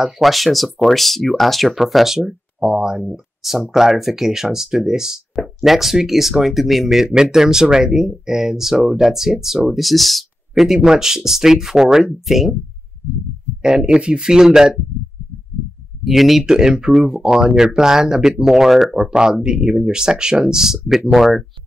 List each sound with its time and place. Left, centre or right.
0.2 s speech: centre
13.6 s speech: centre
16.0 s speech: centre
19.0 s speech: centre